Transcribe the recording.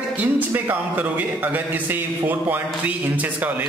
Inch में काम करोगे, अगर इसे 4.3 इंचेस का ले।